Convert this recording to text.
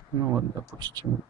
Ну вот, допустим,